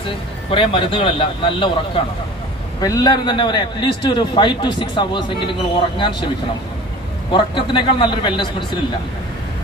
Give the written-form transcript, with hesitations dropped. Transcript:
കുറേ മരുന്നുകളല്ല, നല്ല ഉറക്കമാണ്. അപ്പോൾ എല്ലാവരും തന്നെ ഒരു അറ്റ്ലീസ്റ്റ് ഒരു 5 to 6 hours എങ്കിലും നിങ്ങൾ ഉറങ്ങാൻ ശ്രമിക്കണം. ഉറക്കത്തിനേക്കാൾ നല്ലൊരു വെൽനസ് മെഡിസിൻ ഇല്ല.